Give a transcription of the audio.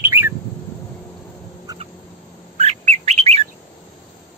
(no speech)